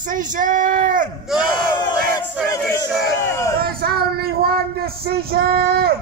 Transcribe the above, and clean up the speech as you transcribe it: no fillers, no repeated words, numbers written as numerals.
Decision! No extradition! There's only one decision!